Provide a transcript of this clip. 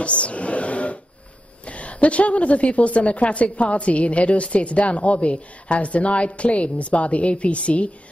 The chairman of the People's Democratic Party in Edo State, Dan Orbih, has denied claims by the APC